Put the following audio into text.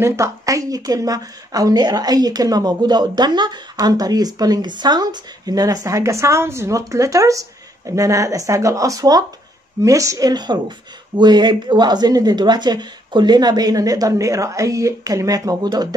ننطق اي كلمة أو نقرا اي كلمة موجودة قدامنا عن طريق spelling sounds، ان أنا استهجى sounds not letters، ان أنا استهجى الأصوات مش الحروف. وأظن ان دلوقتي كلنا بقينا نقدر نقرا اي كلمات موجودة قدامنا.